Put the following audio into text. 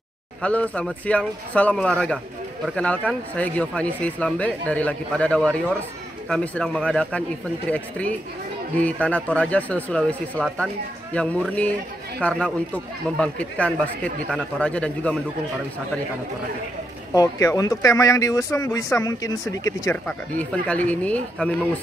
Halo, selamat siang, salam olahraga. Perkenalkan, saya Giovanni Seis Lambe dari Lakipadada Warriors. Kami sedang mengadakan event 3x3 di Tanah Toraja se-Sulawesi Selatan yang murni karena untuk membangkitkan basket di Tanah Toraja dan juga mendukung pariwisata di Tanah Toraja. Oke, untuk tema yang diusung bisa mungkin sedikit diceritakan. Di event kali ini kami mengusung